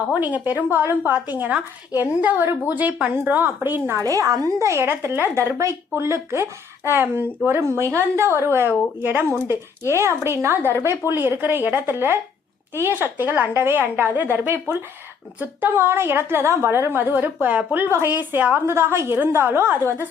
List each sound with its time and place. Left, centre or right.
0.1 s a woman's voice: right
4.0 s speech: right
4.6 s a woman's voice: right
18.6 s speech: right